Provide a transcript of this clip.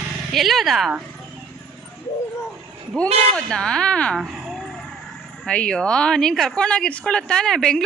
ಎಲ್ಲೋದ? ಭೂಮಿ ಹೋದ್ನಾ? ಅಯ್ಯೋ, ನೀನು ಕರ್ಕೊಂಡೋಗಿ ಇರ್ಸ್ಕೊಳ್ಳೋದು ತಾನೆ ಬೆಂಗಳೂರು.